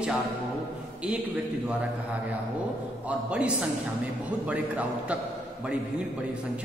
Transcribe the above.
विचार को एक व्यक्ति द्वारा कहा गया हो और बड़ी संख्या में, बहुत बड़े क्राउड तक, बड़ी भीड़, बड़ी संख्या।